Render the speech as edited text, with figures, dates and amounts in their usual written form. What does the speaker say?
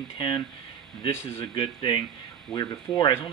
10, this is a good thing. Where before I was only